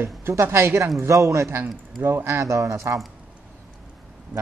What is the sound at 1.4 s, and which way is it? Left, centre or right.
Speech, right.